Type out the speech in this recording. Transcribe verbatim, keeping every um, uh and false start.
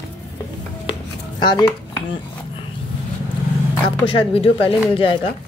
आज एक आपको शायद वीडियो पहले मिल जाएगा।